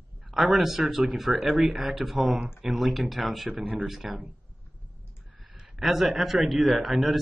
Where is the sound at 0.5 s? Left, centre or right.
Centre.